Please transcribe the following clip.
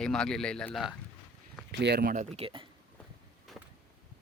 Time ಆಗಲಿಲ್ಲ ಇಲ್ಲೆಲ್ಲ clear ಮಾಡೋದಕ್ಕೆ.